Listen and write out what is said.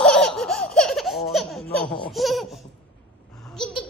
Oh no.